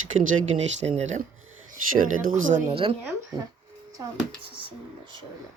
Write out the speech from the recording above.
Çıkınca güneşlenirim. Şöyle de uzanırım. Koyayım. Çantasını da şöyle.